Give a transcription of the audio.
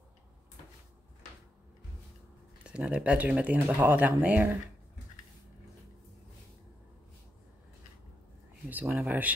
There's another bedroom at the end of the hall down there. Here's one of our